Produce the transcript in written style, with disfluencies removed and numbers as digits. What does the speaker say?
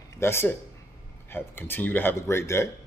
That's it. Continue to have a great day.